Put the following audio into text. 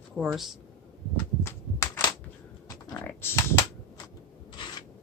Of course. All right.